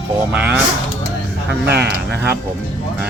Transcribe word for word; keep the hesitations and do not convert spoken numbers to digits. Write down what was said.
โผล่มา ข้างหน้านะครับผม